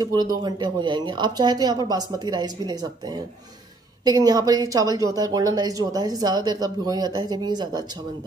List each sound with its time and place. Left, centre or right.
0.0 s a woman's voice: centre